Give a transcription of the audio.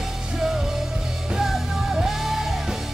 Clap your hands.